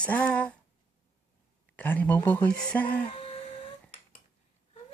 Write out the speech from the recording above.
있어? 가니 뭐 보고 있어?